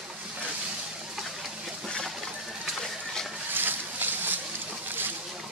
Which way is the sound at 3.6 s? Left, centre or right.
Right.